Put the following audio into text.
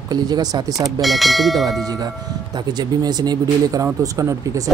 कर लीजिएगा, साथ ही साथ बेल आइकन को भी दबा दीजिएगा, ताकि जब भी मैं ऐसी नई वीडियो लेकर आऊँ तो उसका नोटिफिकेशन।